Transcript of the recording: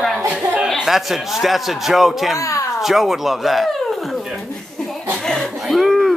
That's a Joe Tim. Joe would love that. Yeah.